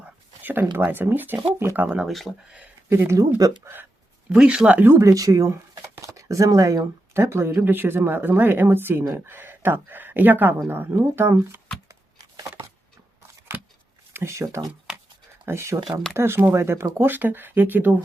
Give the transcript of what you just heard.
Що там відбувається в місті? О, яка вона вийшла. Вийшла люблячою землею, теплою, люблячою землею, емоційною. Так, яка вона? Ну, там, що там? А що там? Теж мова йде про кошти, які довго.